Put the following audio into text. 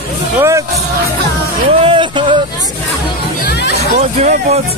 Pose, pose.